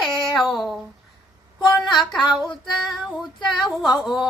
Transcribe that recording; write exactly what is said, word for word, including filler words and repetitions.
ว คนเขาเจ้าเจ้า